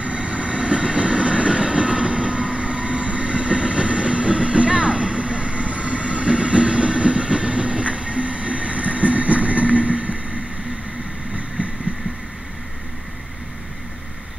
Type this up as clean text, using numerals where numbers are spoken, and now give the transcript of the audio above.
Ciao.